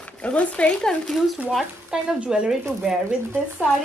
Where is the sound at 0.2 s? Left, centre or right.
Left.